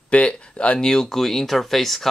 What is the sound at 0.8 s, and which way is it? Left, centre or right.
Speech, centre.